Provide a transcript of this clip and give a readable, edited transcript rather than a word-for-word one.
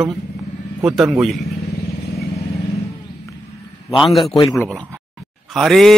கூத்தன் கோயில். வாங்க கோயிலுக்குள்ள போலாம். ஹரே.